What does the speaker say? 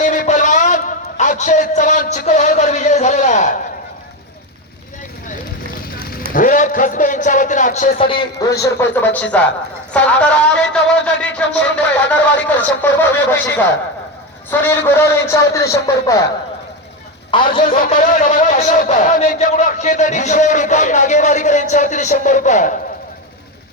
पलवान अक्षय चव्हाण चिखलहोळकर विजय झालेला आहे. विनोद खसबे यांच्या वतीने अक्षयसाठी 200 रुपयाचं बक्षीस आहे. संतराम अक्षय चव्हाणसाठी 100 शिंदे रुपये. कानरवाडीकर 100 रुपये बक्षीस आहे. सुनील गुरव यांच्या वतीने 100 रुपये. अर्जुन संभाजी चव्हाण 500 रुपये. यांच्याकडून अक्षयसाठी विजय निकम नागेवाडीकर यांच्या वतीने 100 रुपये.